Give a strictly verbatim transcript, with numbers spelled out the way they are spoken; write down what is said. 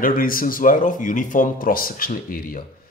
Resistance wire of uniform cross-sectional area.